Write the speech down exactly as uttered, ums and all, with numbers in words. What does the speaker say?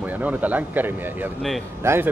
Ne on niitä länkkärimiehiä. Niin. Näin se.